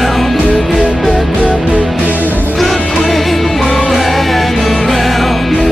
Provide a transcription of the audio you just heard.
You get back up again. The queen will hang around.